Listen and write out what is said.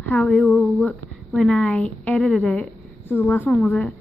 How it will look when I edited it. So the last one was a